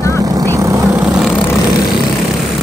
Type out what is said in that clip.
Not the same.